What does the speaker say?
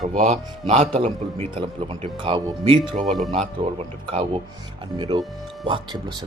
ప్రభా, నా తలంపులు మీ తలంపులు వంటివి కావు, మీ త్రోవలు నా త్రోవలు వంటివి కావు అని మీరు వాక్యంలో.